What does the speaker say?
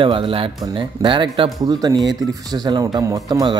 அதில் ஆட் பண்ணேன். டேரெக்டாக புது தண்ணி ஏற்றிட்டு ஃபிஷ்ஷஸ் எல்லாம் விட்டால் மொத்தமாக.